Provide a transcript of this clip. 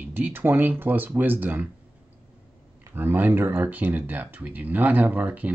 D20 plus wisdom. Reminder, Arcane Adept. We do not have Arcane